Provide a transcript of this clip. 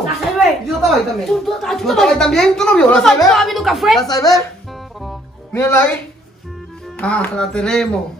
La salvé. Yo estaba ahí también. Tú estabas ahí también. ¿Tú no vio? La salvé. ¿Tú estabas viendo café? La salvé. Mírala ahí. Ah, la tenemos.